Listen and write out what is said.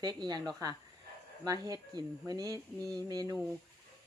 ฟกอีหยังดอกค่ะ มาเฮ็ดกินมื้อนี้มีเมนู